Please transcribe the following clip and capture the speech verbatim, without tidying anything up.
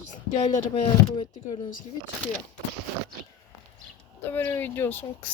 Yerlere bayağı kuvvetli, gördüğünüz gibi çıkıyor. Bu da böyle video olsun.